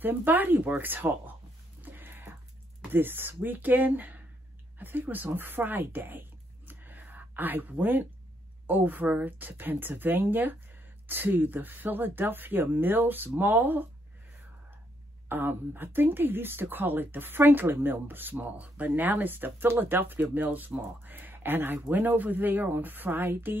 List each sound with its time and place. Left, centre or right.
0.0 s a woman's voice: centre
1.8 s music: centre
2.9 s a woman's voice: centre
6.7 s a sound: centre
8.6 s a woman's voice: centre
15.2 s a woman's voice: centre